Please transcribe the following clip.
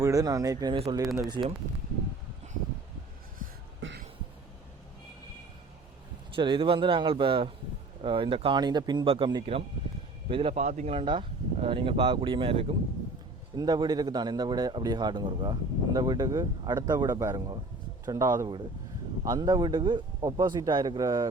வீடு நான் ஏற்கனவே சொல்லியிருந்த விஷயம். சரி, இது வந்து நாங்கள் இப்போ இந்த காணியின் பின்பக்கம் நிற்கிறோம். இப்போ இதில் பார்த்தீங்களாண்டா நீங்கள் பார்க்கக்கூடிய மாதிரி இருக்கும். இந்த வீடு இருக்குது தானே, இந்த வீடு அப்படியே காட்டுங்க இருக்கா. இந்த வீட்டுக்கு அடுத்த வீடை பாருங்க, ரெண்டாவது வீடு. அந்த வீட்டுக்கு ஒப்போசிட்டாக இருக்கிற